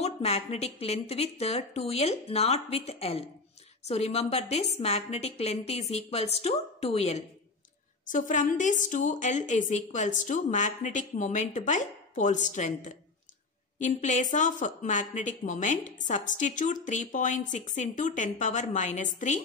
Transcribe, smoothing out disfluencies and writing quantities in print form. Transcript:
Magnetic length with 2L, not with L. So remember this, magnetic length is equals to 2L. So from this 2L is equals to magnetic moment by pole strength. In place of magnetic moment, substitute 3.6 into 10 power minus 3.